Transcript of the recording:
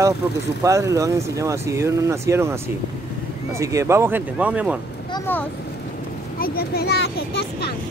Porque sus padres lo han enseñado así, ellos no nacieron así. Así que vamos, gente, vamos, mi amor. Vamos. Hay que esperar a que crezcan.